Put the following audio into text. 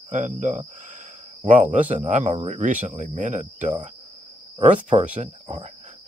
And, well, listen, I'm a recently minted Earth person, or